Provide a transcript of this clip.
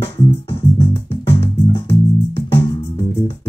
(no speech)